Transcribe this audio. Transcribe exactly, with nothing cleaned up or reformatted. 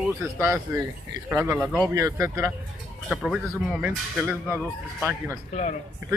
Estás eh, esperando a la novia, etcétera, pues aprovechas un momento, te lees unas dos, tres páginas. Claro. Entonces,